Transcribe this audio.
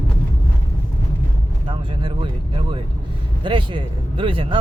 Там вже нервують, нервують. До речі, друзі, нам.